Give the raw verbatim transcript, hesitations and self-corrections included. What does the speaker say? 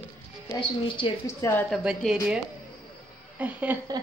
Сега ще ми изчерпиш цялата батерия.